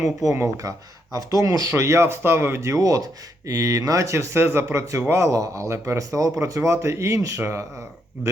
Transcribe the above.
Помилка? А в тому, що я вставив діод і наче все запрацювало, але перестало працювати інша.